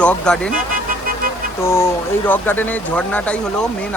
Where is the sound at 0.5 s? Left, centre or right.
Right.